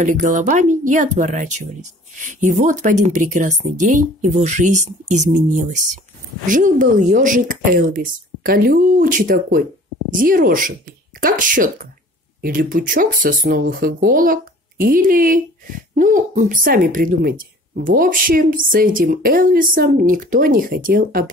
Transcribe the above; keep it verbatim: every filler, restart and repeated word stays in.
Головами и отворачивались. И вот в один прекрасный день его жизнь изменилась. Жил-был ежик Элвис, колючий такой, взъерошенный, как щетка, или пучок сосновых иголок, или... Ну, сами придумайте. В общем, с этим Элвисом никто не хотел обниматься.